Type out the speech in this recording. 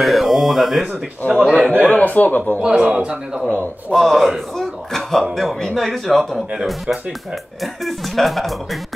オーダーですって聞きたかったよね。俺もそうかと思う。小田さんのチャンネルだから。ああ、そっか。でもみんないるしなと思って。いやでも聞かして一回。じゃあもう一回。